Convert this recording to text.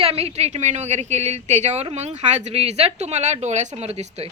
आम्ही ट्रीटमेंट वगैरे केलेली, त्याच्यावर मग हा रिझल्ट तुम्हाला डोळ्यासमोर दिसतोय.